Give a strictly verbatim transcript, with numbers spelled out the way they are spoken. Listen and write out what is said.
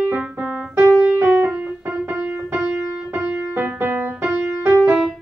(no speech)